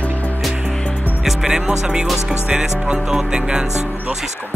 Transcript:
Esperemos, amigos, que ustedes pronto tengan su dosis completa.